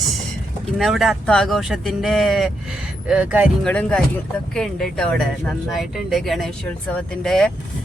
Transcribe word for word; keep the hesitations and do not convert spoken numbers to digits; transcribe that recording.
ഇന്നവിടെ അത്താഘോഷത്തിന്റെ ഏഹ്, കാര്യങ്ങളും കാര്യങ്ങളൊക്കെ ഉണ്ട് കേട്ടോ. അവിടെ നന്നായിട്ടുണ്ട് ഗണേശോത്സവത്തിന്റെ.